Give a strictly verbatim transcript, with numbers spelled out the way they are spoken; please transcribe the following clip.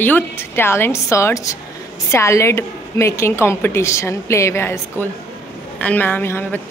Youth talent search salad making competition, Playway High School. And ma'am यहाँ पे।